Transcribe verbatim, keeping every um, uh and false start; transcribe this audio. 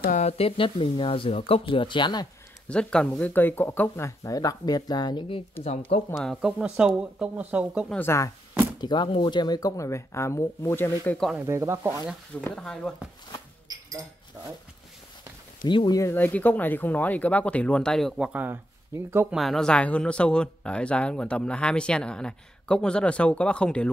Tết nhất mình rửa cốc rửa chén này, rất cần một cái cây cọ cốc này. Đấy, đặc biệt là những cái dòng cốc mà cốc nó sâu, cốc nó sâu, cốc nó dài thì các bác mua cho em mấy cốc này về, à mua mua cho em mấy cây cọ này về các bác cọ nhá, dùng rất hay luôn. Đây, đấy. Ví dụ như đây cái cốc này thì không nói thì các bác có thể luồn tay được, hoặc là những cái cốc mà nó dài hơn, nó sâu hơn, đấy, dài hơn khoảng tầm là hai mươi xăng ti mét này, cốc nó rất là sâu, các bác không thể luồn.